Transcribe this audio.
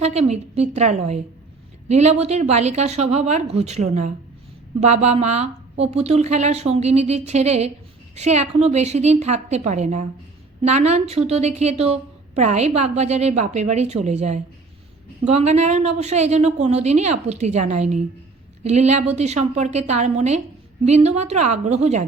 থাকে পিত্রালয়ে। লীলাবতীর বালিকা স্বভাব আর ঘুচল না। বাবা মা ও পুতুল খেলার সঙ্গিনীদের ছেড়ে সে এখনও বেশি দিন থাকতে পারে না। নানান ছুতো দেখিয়ে তো প্রায় বাগবাজারের বাপের বাড়ি চলে যায়। গঙ্গানারায়ণ অবশ্য এজন্য কোনোদিনই আপত্তি জানায়নি। লীলাবতী সম্পর্কে তার মনে বিন্দুমাত্র আগ্রহ জাগে।